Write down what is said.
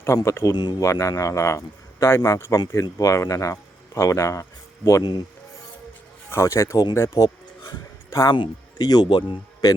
ถ้ำปทุมวานาราม ได้มาบำเพ็ญภาวนาบน เขาชายธงได้พบ ถ้ำที่อยู่บนเป็น